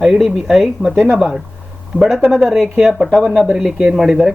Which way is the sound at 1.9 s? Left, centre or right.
Right.